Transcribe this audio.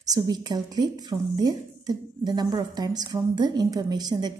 So we calculate from the number of times from the information that